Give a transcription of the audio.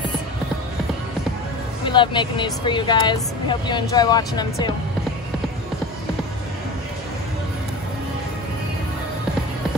We love making these for you guys. We hope you enjoy watching them too.